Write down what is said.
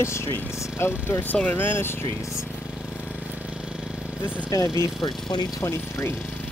Ministries, Outdoor Summer Ministries. This is going to be for 2023.